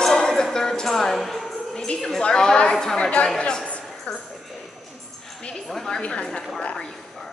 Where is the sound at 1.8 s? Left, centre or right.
Centre.